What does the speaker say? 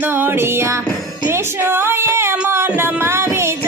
દોડિયા. વિષ્ણુએ મનમાં.